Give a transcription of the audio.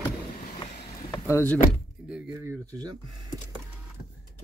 Aracı bir ileri geri yürüteceğim.